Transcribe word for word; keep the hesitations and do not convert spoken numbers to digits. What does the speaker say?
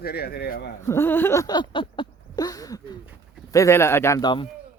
เทเรียเทเรียมา เป็นไงล่ะอาจารย์ตอม